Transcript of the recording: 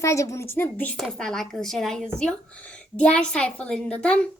Sadece bunun içinde dış sesle alakalı şeyler yazıyor. Diğer sayfalarında da